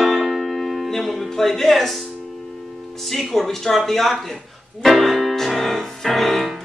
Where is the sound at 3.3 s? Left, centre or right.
Centre.